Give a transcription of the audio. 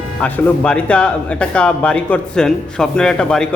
আসলে বাড়িতে একটা বাড়ি করছেন, স্বপ্নের একটা বাড়ি।